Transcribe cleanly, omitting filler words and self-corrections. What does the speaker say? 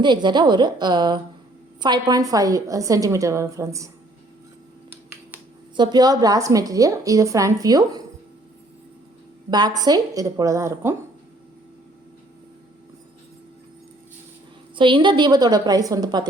எக்ஸாக்டாக ஒரு 5.5 சென்டிமீட்டர் வரும் friends. So pure brass material. இது front view, back side இது போல் தான் இருக்கும். ஸோ இந்த தீபத்தோட ப்ரைஸ் வந்து பார்த்தீங்கன்னா